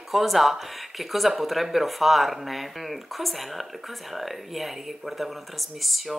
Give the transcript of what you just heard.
Che cosa potrebbero farne? Cos'era ieri che guardavo una trasmissione?